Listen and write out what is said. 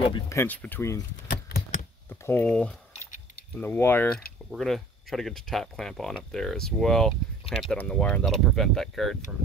Will be pinched between the pole and the wire, but we're gonna try to get the tap clamp on up there as well. Clamp that on the wire, and that'll prevent that guard from